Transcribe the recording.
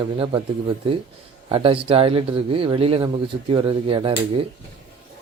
அப்படின்னா 10க்கு 10. Attach toilet இருக்குது. வெளியில் நமக்கு சுற்றி வர்றதுக்கு இடம் இருக்குது.